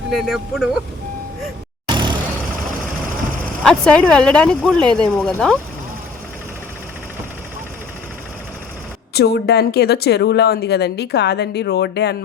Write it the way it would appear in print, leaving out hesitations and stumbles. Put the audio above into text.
నేను ఎప్పుడు అటు సైడ్ వెళ్ళడానికి కూడా లేదేమో కదా. చూడ్డానికి ఏదో చెరువులా ఉంది కదండి, కాదండి రోడ్డే.